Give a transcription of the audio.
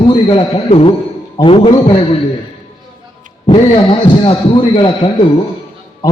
ತೂರಿಗಳ ಕಂಡು ಅವುಗಳೂ ಭಯಗೊಂಡಿವೆ. ಹೇಯ ಮನಸ್ಸಿನ ತೂರಿಗಳ ಕಂಡು.